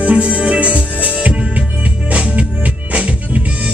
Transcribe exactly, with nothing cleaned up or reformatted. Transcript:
(no speech)